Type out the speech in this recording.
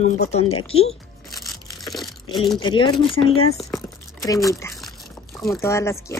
Un botón de aquí. El interior, mis amigas, cremita, como todas las quiero.